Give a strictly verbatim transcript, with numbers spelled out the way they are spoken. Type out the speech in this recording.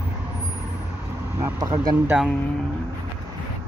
Napakagandang.